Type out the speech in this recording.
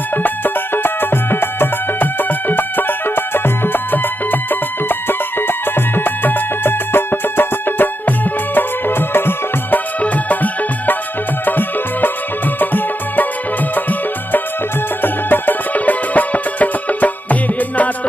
Meghnath.